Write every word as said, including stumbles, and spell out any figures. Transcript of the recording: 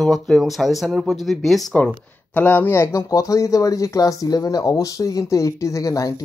এবং সাজেশানের উপর যদি বেস করো, তাহলে আমি একদম কথা দিতে পারি যে ক্লাস ইলেভেনে অবশ্যই কিন্তু এইট্টি থেকে নাইনটি।